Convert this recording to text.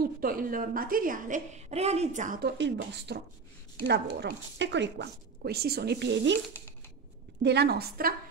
Tutto il materiale realizzato il vostro lavoro. Eccoli qua, questi sono i piedi della nostra.